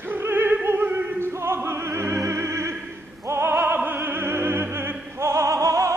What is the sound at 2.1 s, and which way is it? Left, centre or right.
Opera, right.